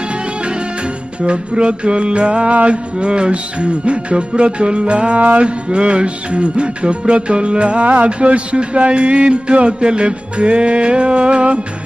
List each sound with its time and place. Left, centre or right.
1.2 s music: right